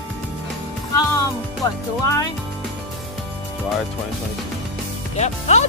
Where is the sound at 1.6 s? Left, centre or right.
Centre.